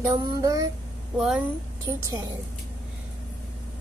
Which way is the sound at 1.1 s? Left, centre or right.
Centre.